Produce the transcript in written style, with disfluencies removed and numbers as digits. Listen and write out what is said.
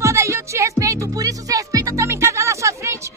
Foda e eu te respeito, por isso você respeita também cada na sua frente.